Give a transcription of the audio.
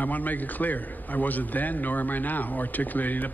I want to make it clear, I wasn't then, nor am I now, articulating a